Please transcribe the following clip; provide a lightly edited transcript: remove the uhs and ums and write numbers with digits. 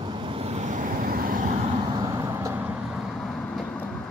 (no speech)